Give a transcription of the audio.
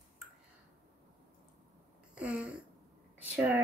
Sure.